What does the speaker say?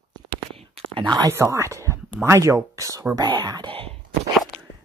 And I thought my jokes were bad.